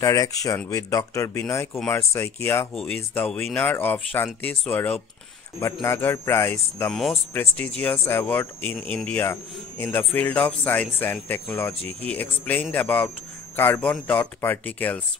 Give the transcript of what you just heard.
Interaction with Dr. Binoy Kumar Saikia, who is the winner of Shanti Swarup Bhatnagar Prize, the most prestigious award in India in the field of science and technology. He explained about carbon dot particles.